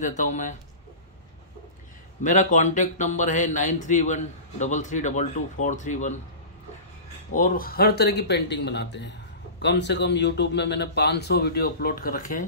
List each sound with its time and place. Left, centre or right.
0.0 s speech: left
2.2 s speech: left
7.3 s a man's voice: left